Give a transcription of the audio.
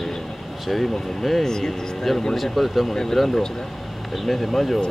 Cedimos un mes y ya los municipales estamos esperando el mes de mayo.